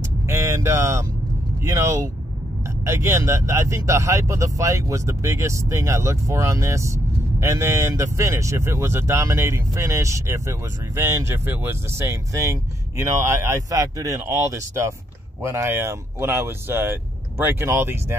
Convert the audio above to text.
And, you know, again, I think the hype of the fight was the biggest thing I looked for on this. And then the finish, if it was a dominating finish, if it was revenge, if it was the same thing. You know, I factored in all this stuff when I was breaking all these down.